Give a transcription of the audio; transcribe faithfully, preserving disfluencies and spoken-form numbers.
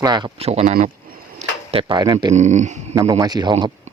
ล่าครับโชคอนันต์ครับ แต่ปลายนั่นเป็นน้ำดอกไม้สีทองครับ